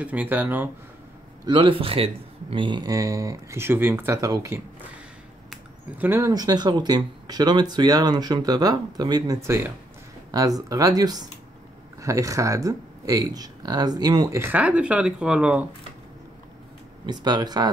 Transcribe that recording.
מאיתנו לא לפחד מחישובים קצת ארוכים. נתונים לנו שני חרוטים, כשלא מצויר לנו שום דבר, תמיד נצייר. אז רדיוס האחד, h, אז אם הוא 1 אפשר לקרוא לו מספר 1.